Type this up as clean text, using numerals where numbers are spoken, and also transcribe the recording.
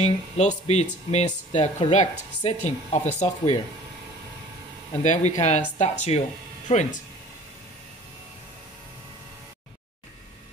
Low speed means the correct setting of the software. And then we can start to print.